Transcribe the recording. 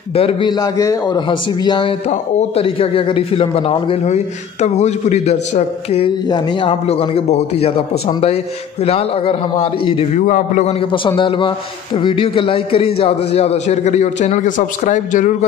डर भी लागे और हंसी भी आवे। तो ओ तरीका के अगर ये फिल्म बनावल गई हुई तब भोजपुरी दर्शक के यानी आप लोगन के बहुत ही ज़्यादा पसंद आई। फिलहाल अगर हमार ये रिव्यू आप लोगन के पसंद आयल बा तो वीडियो के लाइक करी, ज़्यादा से ज़्यादा शेयर करी और चैनल के सब्सक्राइब जरूर।